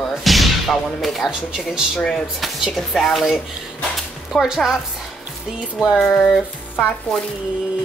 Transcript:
If I want to make actual chicken strips, chicken salad, pork chops. These were $5.40.